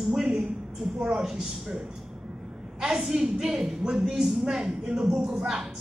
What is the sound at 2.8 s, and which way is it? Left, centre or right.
A woman's voice, centre.